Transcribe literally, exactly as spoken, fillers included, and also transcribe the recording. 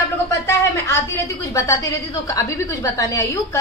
आप लोगों को पता है मैं आती रहती हूँ, कुछ बताती रहती हूँ, तो अभी भी कुछ बताने आई हूँ।